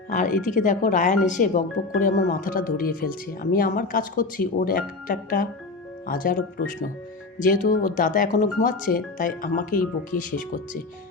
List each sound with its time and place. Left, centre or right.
0.1 s speech: left